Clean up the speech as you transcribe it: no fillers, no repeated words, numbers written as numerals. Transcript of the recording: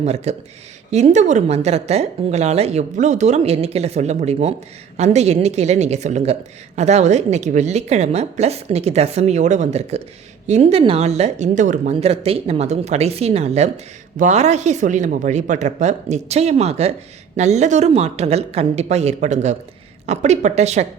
இருக்குது. இந்த ஒரு மந்திரத்தை உங்களால் எவ்வளோ தூரம் எண்ணிக்கையில் சொல்ல முடியுமோ அந்த எண்ணிக்கையில் நீங்கள் சொல்லுங்கள். அதாவது இன்றைக்கி வெள்ளிக்கிழமை ப்ளஸ் இன்றைக்கி தசமியோடு வந்திருக்கு. இந்த நாளில் இந்த ஒரு மந்திரத்தை நம்ம அதுவும் கடைசி நாளில் வாராகி சொல்லி நம்ம வழிபடுறப்ப நிச்சயமாக நல்லதொரு மாற்றங்கள் கண்டிப்பாக ஏற்படுங்க. அப்படிப்பட்ட சக்தி.